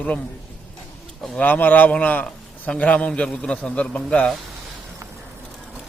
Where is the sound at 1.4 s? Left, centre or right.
Left; by 4.3 s centre.